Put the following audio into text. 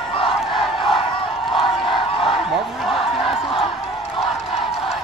Marvin Ridge up 21-14.